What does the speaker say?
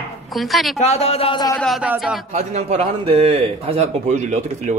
082 자자자자자자자. 다진 양파를 하는데 다시 한번 보여줄래? 어떻게 쓰려고?